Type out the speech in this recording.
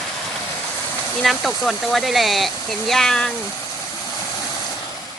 มีน้ำตกส่วนตัวด้วยแหละ เห็นยัง